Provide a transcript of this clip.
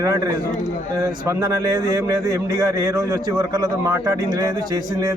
లేదు, స్పందన లేదు, ఏం లేదు. ఎండి గారు ఏ రోజు వచ్చి వర్కర్లతో మాట్లాడింది లేదు, చేసింది లేదు.